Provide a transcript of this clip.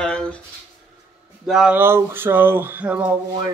En daar ook zo helemaal mooi.